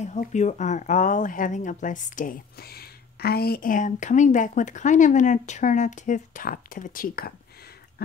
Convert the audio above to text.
I hope you are all having a blessed day. I am coming back with kind of an alternative top to the teacup.